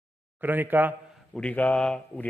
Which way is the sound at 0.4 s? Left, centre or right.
Right.